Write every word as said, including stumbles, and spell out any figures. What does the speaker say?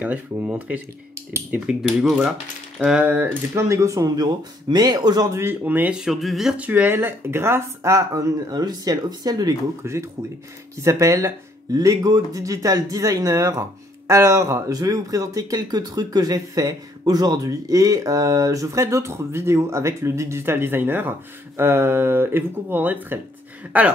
Regardez, je peux vous montrer, j'ai des, des briques de Lego, voilà. Euh, j'ai plein de Lego sur mon bureau. Mais aujourd'hui, on est sur du virtuel grâce à un, un logiciel officiel de Lego que j'ai trouvé, qui s'appelle Lego Digital Designer. Alors, je vais vous présenter quelques trucs que j'ai fait aujourd'hui et euh, je ferai d'autres vidéos avec le Digital Designer euh, et vous comprendrez très vite. Alors,